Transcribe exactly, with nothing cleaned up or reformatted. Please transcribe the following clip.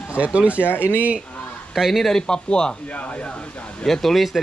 Saya tulis ya, ini kayak ini dari Papua. Dia tulis dari.